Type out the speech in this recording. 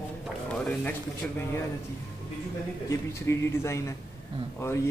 और next picture में ये आ जाती है, ये भी 3D design है। और ये।